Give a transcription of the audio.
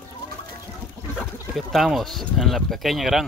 Aquí estamos en la pequeña granja.